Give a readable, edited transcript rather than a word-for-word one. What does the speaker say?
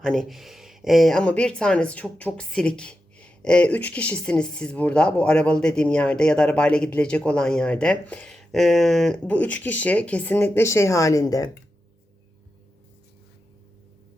Hani ama bir tanesi çok çok silik. Üç kişisiniz siz burada bu arabalı dediğim yerde ya da arabayla gidilecek olan yerde. Bu üç kişi kesinlikle şey halinde.